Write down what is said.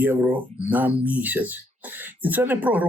Євро на місяць. І це не про